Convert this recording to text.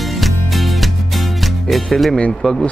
Este elemento.